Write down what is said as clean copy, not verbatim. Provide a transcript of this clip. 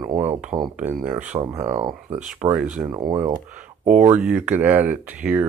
Oil pump in there somehow that sprays in oil, or you could add it here.